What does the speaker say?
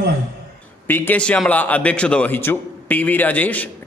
PK Shyamala അധ്യക്ഷത വഹിച്ചു. TV Rajesh,